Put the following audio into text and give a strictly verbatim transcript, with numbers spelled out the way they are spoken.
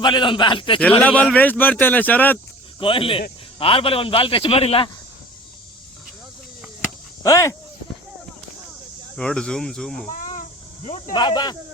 Ball ಒಂದು ball touch. ಎಲ್ಲ ball waste ಮಾಡ್ತೇನೆ ಶರತ್. ಕೊಹ್ಲಿ ಆರು ಬಾಲ್ ಒಂದು ಬಾಲ್ ಟಚ್ ಮಾಡಿಲ್ಲ. ಏಯ್. ನೋಡು, ಝೂಮ್ ಝೂಮು. ಬಾ ಬಾ.